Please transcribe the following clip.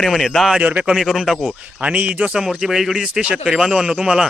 म्हणे 10,000 रुपये कमी करून टाकू. आणि ही जो समोरची बैलजोडी दिसते शेतकरी बांधवांनो तुम्हाला.